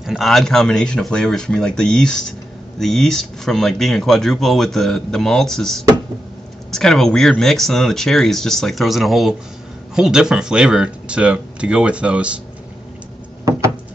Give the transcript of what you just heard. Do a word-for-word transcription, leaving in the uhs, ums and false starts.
An odd combination of flavors for me. Like the yeast, the yeast from like being a quadruple with the, the malts is it's kind of a weird mix, and then the cherries just like throws in a whole whole different flavor to, to go with those.